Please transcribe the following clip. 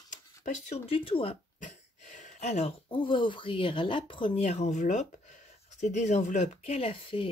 Pas sûre du tout, hein. Alors, on va ouvrir la première enveloppe. C'est des enveloppes qu'elle a fait.